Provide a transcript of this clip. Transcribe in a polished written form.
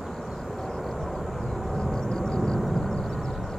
(no speech)